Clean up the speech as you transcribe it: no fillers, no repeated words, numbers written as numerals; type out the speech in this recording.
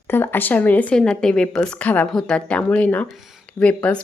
तर अशा वेळेस आहे ना ते वेपर्स खराब होतात. त्यामुळे ना वेपर्स.